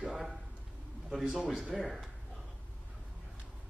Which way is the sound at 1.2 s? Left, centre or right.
Centre.